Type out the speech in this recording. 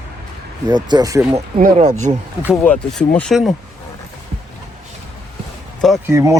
Я теж йому не раджу купувати цю машину. Так, і можна.